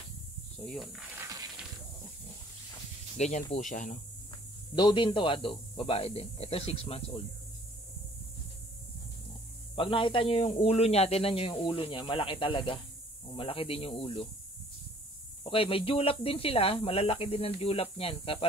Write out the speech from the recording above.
So yun. Ganyan po siya, no. Doe din to, doe. Babae din. Ito 6 months old. Pag nakita nyo yung ulo niya, tingnan nyo yung ulo niya, malaki talaga. Malaki din yung ulo. Okay, may julap din sila. Malalaki din ang julap niyan.